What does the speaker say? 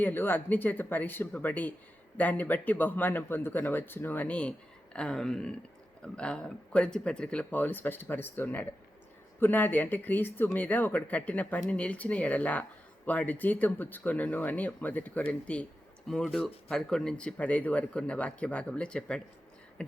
అగ్నిచేత పరీక్షింపబడి దాన్ని బట్టి బహుమానం పొందుకొనవచ్చును అని కొరింథీ పత్రికలో పౌలు స్పష్టపరుస్తున్నాడు. పునాది అంటే క్రీస్తు మీద ఒకడు కట్టిన పని నిలిచిన ఎడల వాడు జీతం పుచ్చుకొనును అని మొదటి కొరింథీ 3:11 నుంచి 15 వరకు ఉన్న వాక్య భాగంలో చెప్పాడు. అంటే